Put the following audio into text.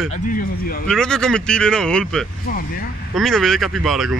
L'è proprio come ti, l'è na volpe. Varda, eh. Ma mi no vedo capibara comunque.